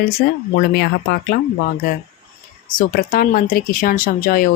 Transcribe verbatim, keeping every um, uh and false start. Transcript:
முழுமையாக பார்க்கலாம் வாங்க. ஸோ பிரதான் மந்திரி கிஷான் சம்ஜா.